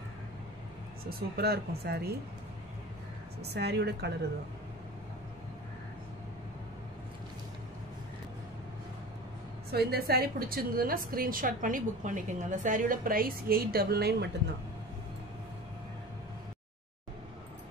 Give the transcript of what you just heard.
So சூப்பராக இருக்கும் sari. So சாரியோட கலர் இதுதான். ஸோ இந்த சாரீ பிடிச்சிருந்ததுன்னா ஸ்க்ரீன்ஷாட் பண்ணி புக் பண்ணிக்கோங்க. அந்த சாரியோட ப்ரைஸ் 899 மட்டும்தான்.